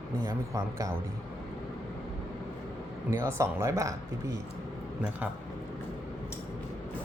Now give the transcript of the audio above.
นี่ครับมีความเก่าดี อันนี้ก็200 บาทพี่ๆนะครับ